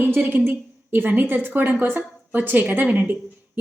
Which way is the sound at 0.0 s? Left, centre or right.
Right.